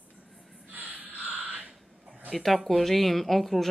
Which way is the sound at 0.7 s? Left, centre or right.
Right.